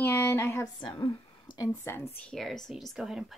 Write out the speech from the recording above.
And I have some incense here, so you just go ahead and put